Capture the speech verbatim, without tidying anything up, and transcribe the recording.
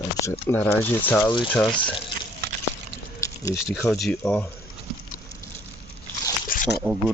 Także na razie cały czas, jeśli chodzi o, o ogórki.